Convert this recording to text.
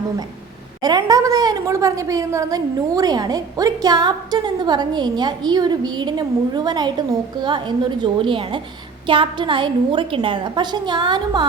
Woman. രണ്ടാമതായി അനുമോൾ പറഞ്ഞ പേരെന്ന് പറയുന്നത് നൂറയാണ്. ഒരു ക്യാപ്റ്റൻ എന്ന് പറഞ്ഞു കഴിഞ്ഞാൽ ഈ ഒരു വീടിനെ മുഴുവനായിട്ട് നോക്കുക എന്നൊരു ജോലിയാണ് ക്യാപ്റ്റനായ നൂറയ്ക്കുണ്ടായിരുന്നത്. പക്ഷെ ഞാനും